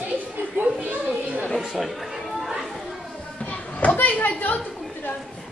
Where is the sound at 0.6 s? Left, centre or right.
Right.